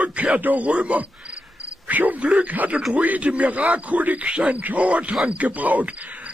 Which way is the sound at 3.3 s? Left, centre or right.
Right.